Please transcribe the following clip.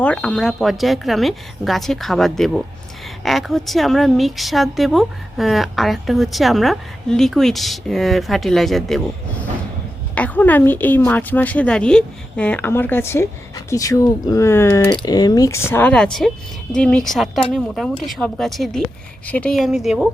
আমরা পর্যায়ক্রমে গাছে খাবার দেব। এক হচ্ছে আমরা মিক্স সার দেব, আর একটা হচ্ছে আমরা লিকুইড ফার্টিলাইজার দেব। এখন আমি এই মার্চ মাসে দাঁড়িয়ে আমার কাছে কিছু মিক্স সার আছে, যে মিক্স সারটা আমি মোটামুটি সব গাছে দিই, সেটাই আমি দেব।